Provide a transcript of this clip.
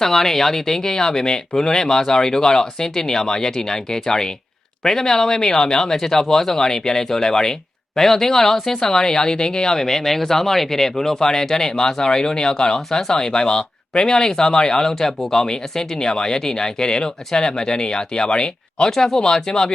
15နဲ့ရာသီသိမ်းခဲ့ရပေမဲ့ Bruno နဲ့ Mazraoui တို့ကတော့အဆင့်1နေရာမှာရပ်တည်နိုင်ခဲ့ကြတယ်။ပရိသတ်များလုံးပဲမင်္ဂလာများမန်ချက်စတာဖွားဆောင်ကနေပြန်လည်ကြိုလိုက်ပါတယ်။မန်ယူအသင်းကတော့အဆင့်15နဲ့ရာသီသိမ်းခဲ့ရပေမဲ့မန်ကစားသမားတွေဖြစ်တဲ့ Bruno Fernandes နဲ့ Mazraoui တို့နှစ်ယောက်ကတော့စွမ်းဆောင်ရည်ပိုင်းမှာ Premier League ကစားသမားတွေအားလုံးထက်ပိုကောင်းပြီးအဆင့်1နေရာမှာရပ်တည်နိုင်ခဲ့တယ်လို့အချက်အလက်မှတ်တမ်းတွေအရသိရပါတယ်။ Old Trafford မှာကျင်းပ